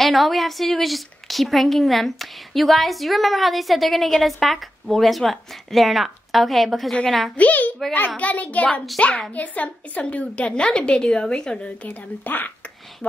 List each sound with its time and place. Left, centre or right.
0.0 s a woman's voice: centre
7.3 s a child's voice: left